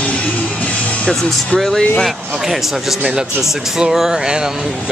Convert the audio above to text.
Got some Skrilly. Wow. Okay, so I've just made it up to the 6th floor, and I'm